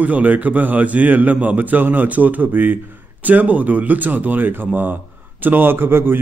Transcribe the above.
ကြောင့်လည်း ခပတ်ဟာ ယင်းရဲ့လက်မှ မကြာခဏကြောထွက်ပြီး ကျမ်းပေါ်သို့လွတ်ကျသွားတဲ့အခါမှာ ကျွန်တော်ဟာ ခပတ်ကို